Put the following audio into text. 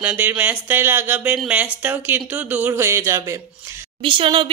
আপনাদের ম্যাস্তায় লাগাবেন, ম্যাস্তাও কিন্তু দূর হয়ে যাবে। বিশ্বনবী।